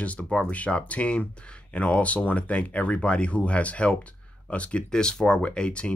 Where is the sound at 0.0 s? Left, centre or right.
Left.